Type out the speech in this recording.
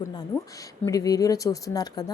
మీరు వీడియోలో చూస్తున్నారు కదా.